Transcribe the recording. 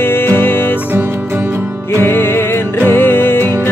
Quien reina.